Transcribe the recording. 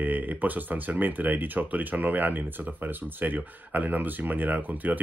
E poi sostanzialmente dai 18-19 anni ha iniziato a fare sul serio, allenandosi in maniera continuativa.